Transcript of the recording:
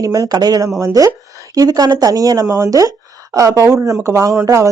இனிமேல் கடையில் நம்ம வந்து இதுக்கான தனியாக நம்ம வந்து பவுடர் நமக்கு வாங்கணுன்ற.